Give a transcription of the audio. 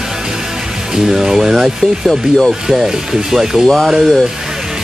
You know, and I think they'll be okay, because like a lot of the